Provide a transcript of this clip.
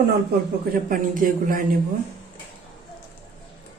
অল্প অল্প করে পানি দিয়ে গুলায় নেব।